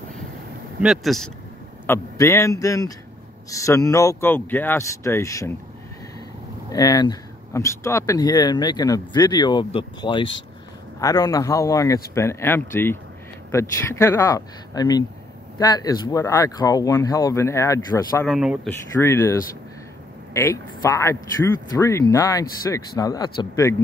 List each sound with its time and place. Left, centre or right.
0.7 s speech: centre
1.9 s speech: centre
6.7 s speech: centre
18.3 s speech: centre
18.7 s speech: centre
20.3 s speech: centre